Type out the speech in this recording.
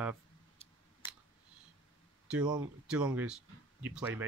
Dulong is your playmaker.